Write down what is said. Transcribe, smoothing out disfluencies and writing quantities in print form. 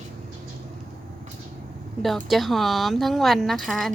ดอกจะหอมทั้งวันนะคะ